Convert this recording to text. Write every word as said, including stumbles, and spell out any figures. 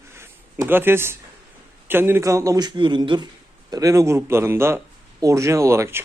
Gates kendini kanıtlamış bir üründür. Renault gruplarında orijinal olarak çıkan.